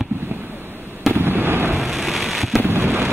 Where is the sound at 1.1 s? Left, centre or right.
Right.